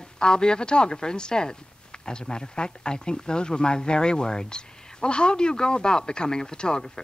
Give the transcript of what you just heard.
I'll be a photographer instead. As a matter of fact, I think those were my very words. Well, how do you go about becoming a photographer?